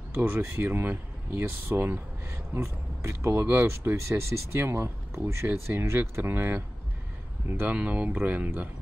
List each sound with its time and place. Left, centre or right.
0.1 s speech: right
3.6 s speech: right
6.1 s speech: right
7.6 s speech: right